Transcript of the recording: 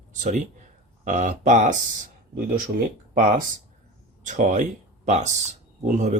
Sorry 5, 2.565 গুণ হবে।